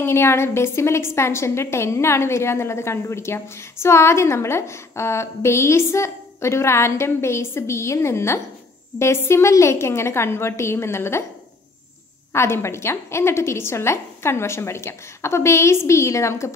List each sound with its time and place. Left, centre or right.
0.0 s a woman's voice: left
12.3 s a woman's voice: left